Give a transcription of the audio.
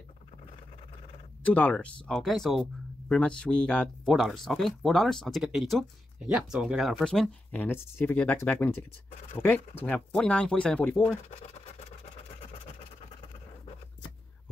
$2. Okay, so pretty much we got $4. Okay, $4 on ticket 82. Yeah, so we got our first win, and let's see if we get back-to-back winning tickets. Okay, so we have 49, 47, 44.